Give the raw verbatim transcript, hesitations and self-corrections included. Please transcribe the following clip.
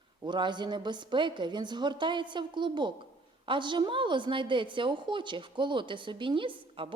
У разі небезпеки він згортається в клубок, адже мало знайдеться охочих вколоти собі ніс або.